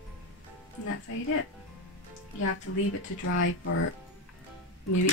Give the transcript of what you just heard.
And that's how you do it. You have to leave it to dry for maybe